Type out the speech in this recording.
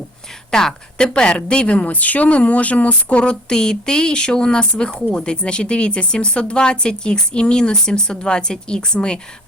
Так, тепер дивимось, що ми можемо скоротити і що у нас виходить. Значить, дивіться, 720х і мінус 720х ми